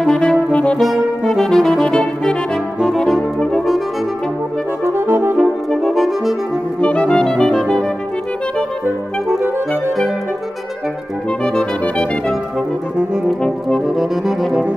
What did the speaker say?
(no speech)